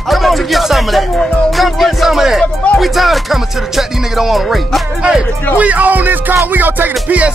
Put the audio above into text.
Come on and get some of that. Come get some of that. We tired of coming to the track. These niggas don't want to race. Hey, we own this car. We gonna take it to PS.